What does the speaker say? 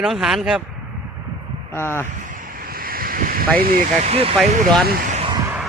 หนองหานครับ ไปนี่ก็คือไปอุดร